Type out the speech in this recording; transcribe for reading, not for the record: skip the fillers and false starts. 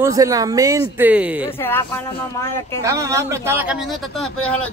Se la mente. Se va con la mamá, la que Cama, me va a prestar la camioneta entonces, pues.